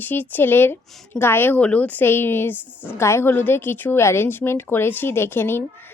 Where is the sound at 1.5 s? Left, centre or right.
Left.